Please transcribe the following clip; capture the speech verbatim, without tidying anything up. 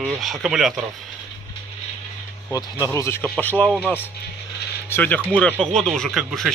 Аккумуляторов. Вот нагрузочка пошла у нас. Сегодня хмурая погода, уже как бы шесть.